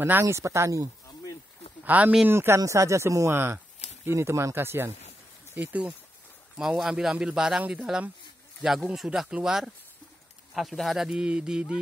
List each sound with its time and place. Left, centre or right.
0.0 s speech: right
1.9 s speech: right
2.2 s speech: right
3.3 s speech: right
5.5 s speech: centre
6.5 s speech: centre